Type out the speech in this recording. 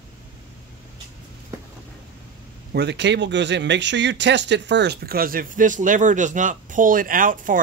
Where the cable goes in, make sure you test it first, because if this lever does not pull it out far